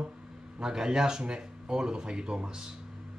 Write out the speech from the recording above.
Να αγκαλιάσουν όλο το φαγητό μας.